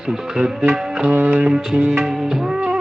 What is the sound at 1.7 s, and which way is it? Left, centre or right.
Music, right.